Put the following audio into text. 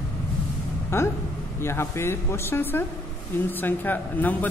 हाँ, यहाँ पे क्वेश्चन है, इन संख्या नंबर।